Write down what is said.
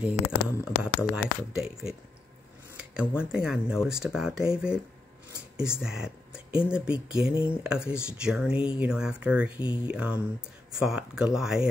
About the life of David. And one thing I noticed about David is that in the beginning of his journey, you know, after he fought Goliath.